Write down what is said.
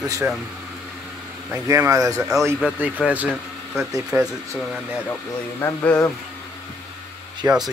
This from my grandma as an early birthday present. Birthday present, something on there I don't really remember. She also